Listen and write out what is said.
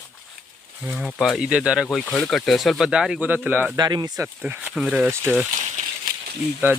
ಅಪ್ಪ ಇದೇ ದಾರಾಗ ಹೋಗಿ ಕಳ್ಕಟ್ಟು ಸ್ವಲ್ಪ ದಾರಿ ಗೊತ್ತಲ್ಲ, ದಾರಿ ಮಿಸ್ ಆತ್ತು ಅಂದ್ರೆ ಅಷ್ಟು. ಈಗ.